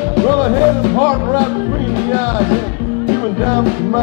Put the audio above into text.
Well, I hit him hard right between the eyes, and he went down to my.